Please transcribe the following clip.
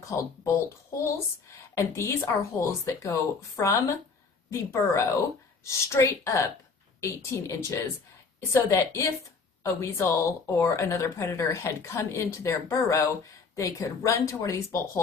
Called bolt holes, and these are holes that go from the burrow straight up 18 inches so that if a weasel or another predator had come into their burrow, they could run to one of these bolt holes.